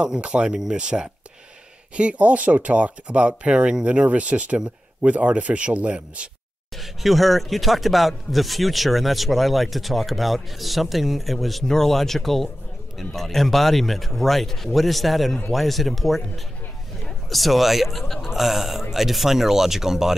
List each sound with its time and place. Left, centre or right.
0.0 s speech: centre
6.8 s speech: centre